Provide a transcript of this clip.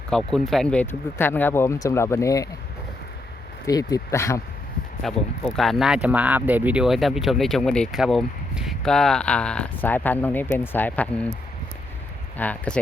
ขอบคุณแฟนเพจทุกๆท่านครับผมสำหรับวันนี้ ที่ติดตาม ครับผมโอกาสหน้าจะมาอัปเดตวิดีโอให้ท่านผู้ชมได้ชมกันอีกครับผม ก็ สายพันธุ์ตรงนี้เป็นสายพันธุ์ เกษ